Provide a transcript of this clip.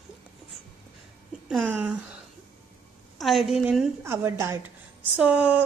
iodine in our diet. So